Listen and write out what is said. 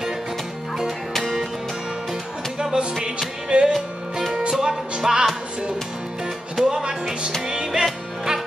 I think I must be dreaming, so I can try myself. I know I might be screaming. I